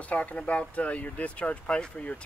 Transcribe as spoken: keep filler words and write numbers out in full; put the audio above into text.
Was talking about uh, your discharge pipe for your